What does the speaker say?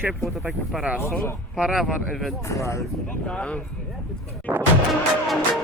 Ciepło to taki parasol, parawan ewentualnie.